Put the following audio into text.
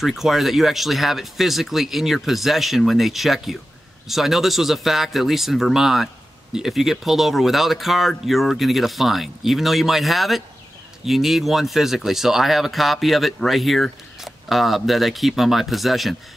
Require that you actually have it physically in your possession when they check you. So I know this was a fact, at least in Vermont. If you get pulled over without a card, you're going to get a fine. Even though you might have it, you need one physically. So I have a copy of it right here that I keep on my possession.